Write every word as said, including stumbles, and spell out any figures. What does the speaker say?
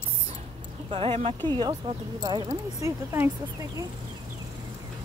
I thought I had my key. I was about to be like, let me see if the thing's still sticky.